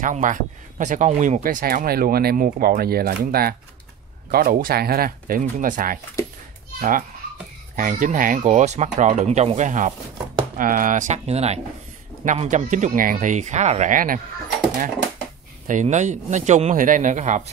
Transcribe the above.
603. Nó sẽ có nguyên một cái size ống này luôn, anh em mua cái bộ này về là chúng ta có đủ size hết á để chúng ta xài. Đó, hàng chính hãng của Smartpro đựng trong một cái hộp sắt như thế này, 590.000 thì khá là rẻ nè nha. Thì nói chung thì đây là cái hộp.